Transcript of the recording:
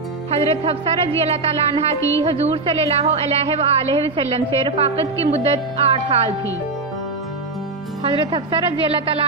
हज़रत हफ्सा रज़ी अल्लाह ताला अन्हा की हुज़ूर सल्लल्लाहु अलैहि वसल्लम से रफ़ाकत की मुद्दत 8 साल थी। हज़रत हफ्सा रज़ी अल्लाह ताला।